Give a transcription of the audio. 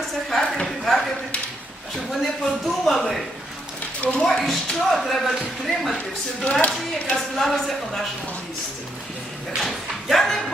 Харкати, гаркати, а щоб вони подумали, кого і що треба підтримати в ситуації, яка склалася у нашому місті. Так що я не